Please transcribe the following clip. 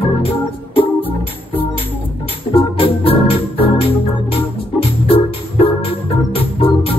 (no speech)